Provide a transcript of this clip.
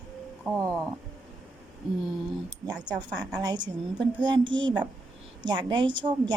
ก็ อยากจะฝากอะไรถึงเพื่อนๆที่แบบอยากได้โชคใหญ่